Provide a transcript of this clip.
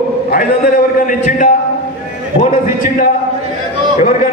500 ఎవరికైనా ఇచ్చిండా? బోనస్ ఇచ్చిండా ఎవరికైనా?